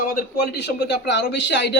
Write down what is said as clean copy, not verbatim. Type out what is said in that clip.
আমাদের কোয়ালিটি সম্পর্কে আপনারা আরো বেশি আইডিয়া।